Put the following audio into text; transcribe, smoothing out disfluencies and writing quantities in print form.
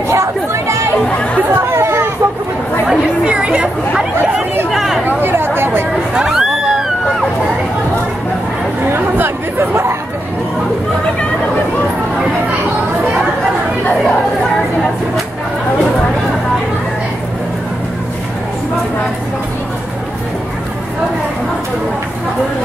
Counselor Day? Are you serious? I didn't get any of that. Get out that way. Look, this is what happened. Oh my God.